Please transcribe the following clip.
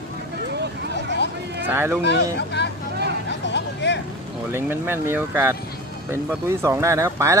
ซ้ายลูกนี้ โอ้เล็งแม่นๆมีโอกาสเป็นประตูที่2ได้นะครับไป